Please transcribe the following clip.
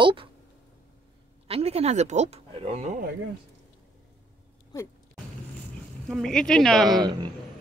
Pope? Anglican has a pope? I don't know, I guess. What? I'm eating.